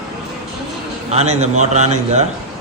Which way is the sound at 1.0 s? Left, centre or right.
Right.